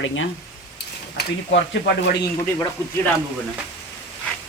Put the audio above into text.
അപ്പം ഇനി കുറച്ച് പടുവടങ്ങിയും കൂടി ഇവിടെ കുത്തിയിടാൻ പോകണം.